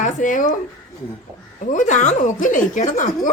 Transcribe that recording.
സ്നേഹവും. ഓ, താ നോക്കില്ല, ഇക്കടെ നോക്കൂ.